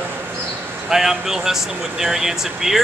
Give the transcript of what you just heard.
Hi, I'm Bill Heslin with Narragansett Beer.